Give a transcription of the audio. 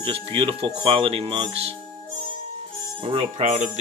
Just beautiful quality mugs. We're real proud of